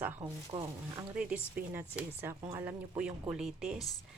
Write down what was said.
Sa Hong Kong. Ang red spinach is, kung alam niyo po yung kulitis,